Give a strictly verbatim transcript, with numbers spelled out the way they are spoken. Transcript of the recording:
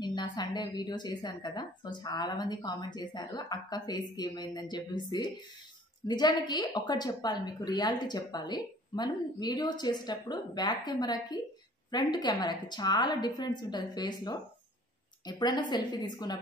నిన్న Sunday video చేశాను కదా, సో చాలామంది కామెంట్ చేశారు అక్క ఫేస్కి ఏమైందని చెప్పేసి. నిజానికి ఒక్కటి చెప్పాలి, మీకు రియాలిటీ చెప్పాలి. మనం వీడియోస్ చేసేటప్పుడు బ్యాక్ కెమెరాకి ఫ్రంట్ కెమెరాకి చాలా డిఫరెన్స్ ఉంటుంది ఫేస్లో. ఎప్పుడైనా సెల్ఫీ తీసుకున్నప్పుడు.